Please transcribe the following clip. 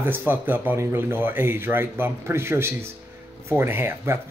That's fucked up. I don't even really know her age, right? But I'm pretty sure she's 4.5, about